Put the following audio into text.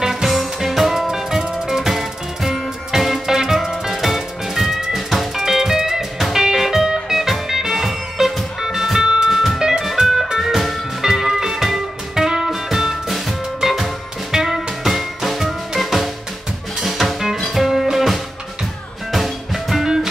(no speech)